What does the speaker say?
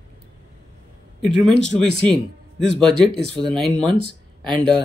It remains to be seen. This budget is for the 9 months and